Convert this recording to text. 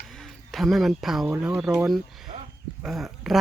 ทำให้มันเผาแล้วร้อน